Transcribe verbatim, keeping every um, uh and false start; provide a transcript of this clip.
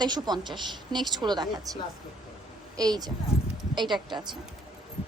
সাতাইশো পঞ্চাশ। নেক্সট গুলো দেখাচ্ছি। এই যে এইটা একটা আছে।